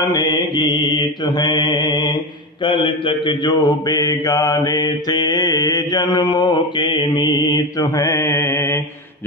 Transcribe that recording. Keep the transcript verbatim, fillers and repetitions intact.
गीत हैं। कल तक जो बेगाने थे जन्मों के मीत हैं।